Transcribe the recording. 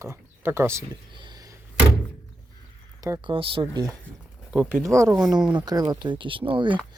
Така собі. Така собі. Попідварувано, накрила то якісь нові.